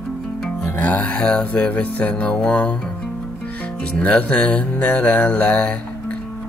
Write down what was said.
And I have everything I want. There's nothing that I lack.